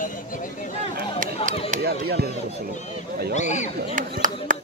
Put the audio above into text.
Iya, iya, terus dulu. Ayo.